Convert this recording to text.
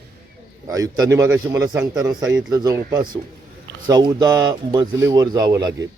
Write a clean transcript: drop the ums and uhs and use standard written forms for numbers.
आयुक्तांनी मागाशी मला सांगताना सांगितलं, जवळपास 14 मजलेवर जावं लागेल.